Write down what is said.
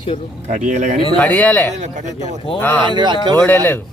కడియాలే. కడియాలే, పోడే లేదు.